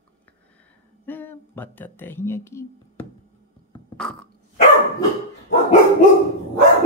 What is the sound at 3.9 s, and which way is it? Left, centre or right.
Burping, centre.